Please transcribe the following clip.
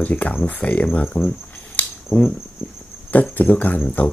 始減肥啊嘛，咁一直都減唔到。